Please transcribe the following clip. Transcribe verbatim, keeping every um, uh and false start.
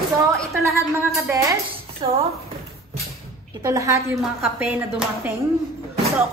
So, ito lahat mga kabesh. So, ito lahat yung mga kape na dumating. So,